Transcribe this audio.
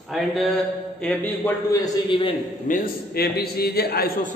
And AB equal to AC given, means ABC is a